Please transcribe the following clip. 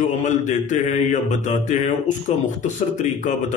अमल देते हैं या बताते हैं उसका मुख्तसर तरीका बता।